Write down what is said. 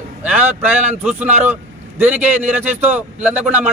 యావత్ ప్రజలను చూస్తున్నారు. దీనికి నిరసిస్తూ ఇల్లంతకుంట.